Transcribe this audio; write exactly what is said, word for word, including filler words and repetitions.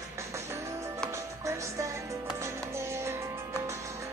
You were standing there.